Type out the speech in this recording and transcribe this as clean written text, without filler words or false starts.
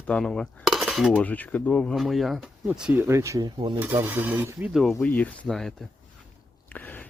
Титанова ложечка довга моя. Ну, ці речі, вони завжди в моїх відео, ви їх знаєте.